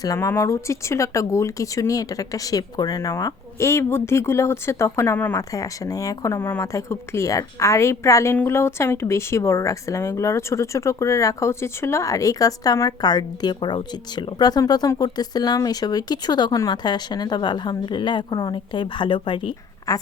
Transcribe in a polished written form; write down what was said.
আমার উচিত ছিল একটা গোল কিছু নিয়ে এটার একটা শেপ করে নেওয়া। এই বুদ্ধিগুলো হচ্ছে তখন আমার মাথায় আসে নাই, এখন আমার মাথায় খুব ক্লিয়ার। আর এই প্রালিনগুলো হচ্ছে আমি একটু বেশি বড় রাখছিলাম, এগুলো আরো ছোট ছোট করে রাখা উচিত ছিল। আর এই কাজটা আমার কার্ড দিয়ে করা উচিত ছিল। প্রথম প্রথম করতেছিলাম, এসবের কিছু তখন মাথায় আসে না, তবে আলহামদুলিল্লাহ এখন অনেকটাই ভালো পারি।